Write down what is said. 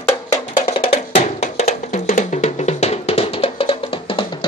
(no speech)